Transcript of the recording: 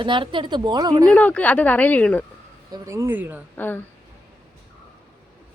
നേരത്തെ എടുത്ത ബോൾ. തിന്നണോക്ക്, അത് തറയിൽ വീണ്. എവിടെ? ഇങ്ങ് വീണോ? ആ.